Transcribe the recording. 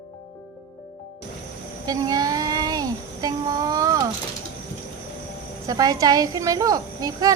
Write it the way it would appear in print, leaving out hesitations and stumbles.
เป็นไง แตงโม สบายใจขึ้นไหมลูก มีเพื่อน